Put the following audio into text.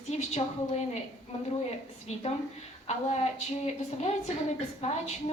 Щохвилини мандрує світом, але чи доставляються вони безпечно?